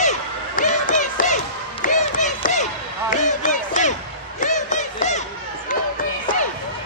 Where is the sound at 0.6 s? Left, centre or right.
Left.